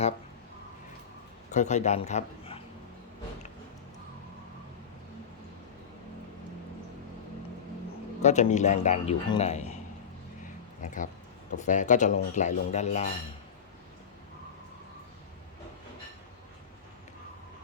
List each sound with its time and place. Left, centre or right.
1.5 s a man's voice: left
8.2 s speech: left
10.8 s speech: left